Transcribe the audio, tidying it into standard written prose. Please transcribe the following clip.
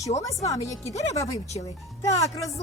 Що ми з вами, які дерева вивчили? Так, розумно.